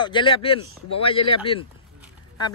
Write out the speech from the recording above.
อย่าแลบลิ้น กูบอกว่าอย่าแลบลิ้น